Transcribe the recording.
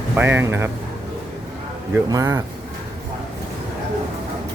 แป้งนะครับ เยอะมาก